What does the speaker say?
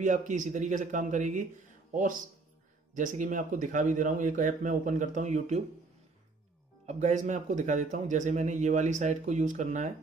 भी आपकी इसी तरीके से काम करेगी। और जैसे कि मैं आपको दिखा भी दे रहा हूँ, एक ऐप मैं ओपन करता हूँ यूट्यूब। अब गाइज मैं आपको दिखा देता हूँ, जैसे मैंने ये वाली साइट को यूज़ करना है।